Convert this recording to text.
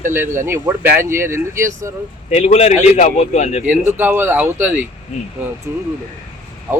లేదు కానీ ఎవడు బ్యాన్ చేయరు. ఎందుకు చేస్తారు? తెలుగులో రిలీజ్ అవ్వద్దు అని చెప్పి. ఎందుకు అవుతుంది? చూడు.